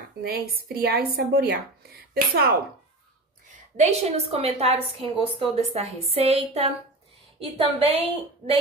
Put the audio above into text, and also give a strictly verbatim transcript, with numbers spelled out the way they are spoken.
Né? Esfriar e saborear. Pessoal, deixem nos comentários quem gostou dessa receita e também